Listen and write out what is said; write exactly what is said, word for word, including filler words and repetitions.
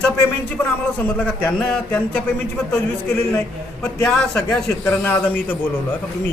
पेमेंटची पण आम्हाला समजलं का त्यांना त्यांच्या पेमेंटची पण तजवीज केलेली नाही. मग त्या सगळ्या शेतकऱ्यांना आज आम्ही इथं बोलवलं का तुम्ही.